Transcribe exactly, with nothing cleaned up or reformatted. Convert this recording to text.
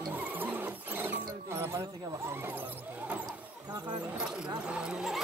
Ahora parece que ha bajado un poco la temperatura. Ha bajado la temperatura.